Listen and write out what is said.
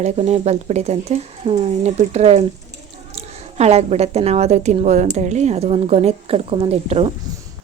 ಬಾಳೆಗೊನೆ ಬಲ್ತ್ಬಿಟ್ಟಿದಂತೆ, ಇನ್ನು ಬಿಟ್ಟರೆ ಹಾಳಾಗಿಬಿಡತ್ತೆ, ನಾವಾದರೂ ತಿನ್ಬೋದು ಅಂತ ಹೇಳಿ ಅದು ಒಂದು ಗೊನೆ ಕಡ್ಕೊಂಬಂದು ಇಟ್ಟರು.